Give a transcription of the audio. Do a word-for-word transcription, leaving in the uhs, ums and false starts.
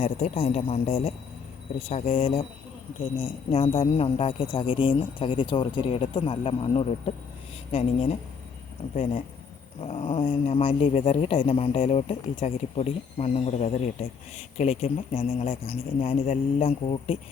നിരത്തിയിട്ട് അതിന്റെ മണ്ടയിൽ ഒരു ശകലം പിന്നെ ഞാൻ തന്നെ ഉണ്ടാക്കിയ ചകിരിയിൽ നിന്ന് ചകിരിച്ചോറ് ഇച്ചിരി എടുത്ത് നല്ല മണ്ണൂടിട്ട് ഞാനിങ്ങനെ പിന്നെ പിന്നെ മല്ലി വിതറിയിട്ട് അതിന്റെ മണ്ടയിലോട്ട് ഈ ചകിരിപ്പൊടിയും മണ്ണും കൂടെ വിതറിയിട്ടേക്കും. കിളിക്കുമ്പോൾ ഞാൻ നിങ്ങളെ കാണിക്കാം. ഞാനിതെല്ലാം കൂട്ടി.